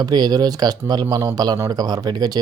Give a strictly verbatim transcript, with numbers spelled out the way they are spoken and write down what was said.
ఏదో రోజు కస్టమర్లు మనం పలానోడికి పర్ఫెక్ట్గా.